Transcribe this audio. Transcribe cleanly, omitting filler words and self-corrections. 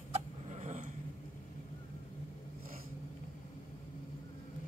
(no speech)